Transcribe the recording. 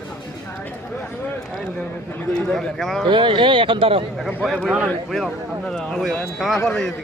এই এখন দাঁড়াও।